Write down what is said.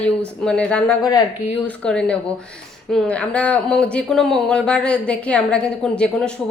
Use মানে রান্নাঘরে আর কি ইউজ করে নেব। আমরা যে কোনো মঙ্গলবার দেখে আমরা কিন্তু যে কোনো শুভ।